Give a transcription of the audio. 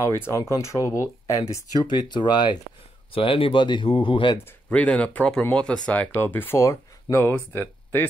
It's uncontrollable and it's stupid to ride. So anybody who had ridden a proper motorcycle before knows that this